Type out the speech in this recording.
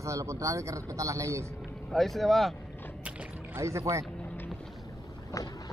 De lo contrario, hay que respetar las leyes. Ahí se va. Ahí se fue.